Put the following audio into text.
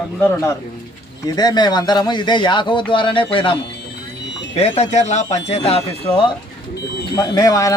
అందరూ ఉన్నారు. ఇదే మేమందరము ఇదే యాకోబు ద్వారానే పోయినాము. బేతంచెర్ల పంచాయతీ ఆఫీస్లో మేము ఆయన.